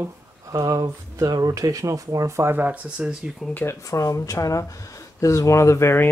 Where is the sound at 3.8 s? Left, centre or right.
Left.